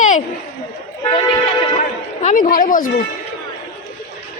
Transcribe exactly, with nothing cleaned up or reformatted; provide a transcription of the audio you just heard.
আমি ঘরে বসবো।